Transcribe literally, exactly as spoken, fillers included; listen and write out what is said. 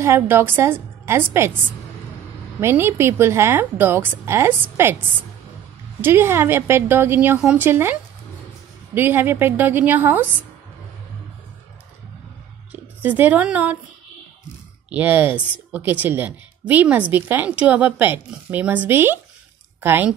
Have dogs as, as pets. Many people have dogs as pets. Do you have a pet dog in your home, children? Do you have a pet dog in your house? Is there or not? Yes. Okay, children. We must be kind to our pet. We must be kind.